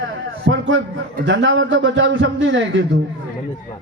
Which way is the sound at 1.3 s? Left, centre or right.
Right.